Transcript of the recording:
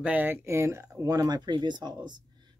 Bag in one of my previous hauls.